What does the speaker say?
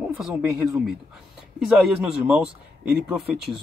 Vamos fazer um bem resumido. Isaías, meus irmãos, ele profetizou.